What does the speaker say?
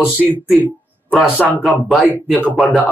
Positif, prasangka baiknya kepada